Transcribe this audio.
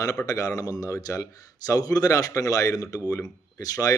പ്രധാനപ്പെട്ട കാരണമെന്ന് വെച്ചാൽ സൗഹൃദ രാഷ്ട്രങ്ങളായിരുന്നിട്ട് പോലും ഇസ്രായേൽ.